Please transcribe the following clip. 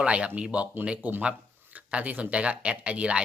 ไหร่ครับ มีบอกอยู่ในกลุ่มครับ ท่านที่สนใจก็ add ID Line.